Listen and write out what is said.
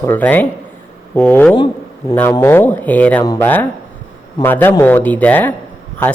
சொல்கிறேன். ஓம் நமோ ஹேரம்ப மதமோதித.